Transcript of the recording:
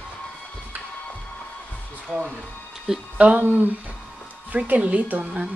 She's calling you. Freaking Lito, man.